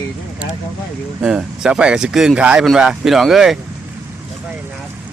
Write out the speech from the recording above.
ขายเสาไฟอยู่ เออเสาไฟก็สิกึ่งขายเพิ่นว่าพี่น้องเอ้ย เสาไฟนะ